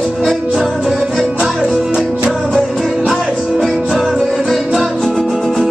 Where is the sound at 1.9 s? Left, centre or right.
Right.